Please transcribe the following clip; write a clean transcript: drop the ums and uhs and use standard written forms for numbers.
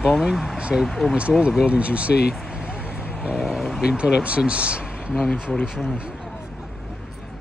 Bombing, so almost all the buildings you see have been put up since 1945.